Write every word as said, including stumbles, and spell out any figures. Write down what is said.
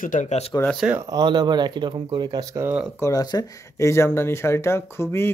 সুতার কাজ করা আছে, অল ওভার একই রকম করে কাজ করা আছে। এই জামদানি শাড়িটা খুবই।